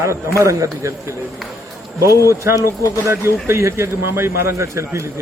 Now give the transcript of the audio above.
તમારા અંગાથી સેલ્ફી લેવી. બહુ ઓછા લોકો કદાચ એવું કહી શકે કે મામાએ મારા અંગાત સેલ્ફી લીધી.